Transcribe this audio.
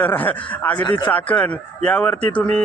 अगदी चाकण यावरती तुम्ही.